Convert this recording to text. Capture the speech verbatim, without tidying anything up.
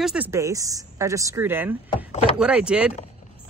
Here's this base I just screwed in, but what I did,